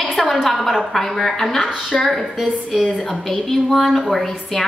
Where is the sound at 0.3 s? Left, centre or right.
Centre.